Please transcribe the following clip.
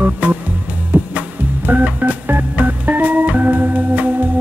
(no speech)